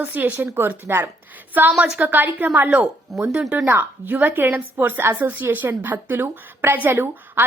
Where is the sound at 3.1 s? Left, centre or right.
Centre.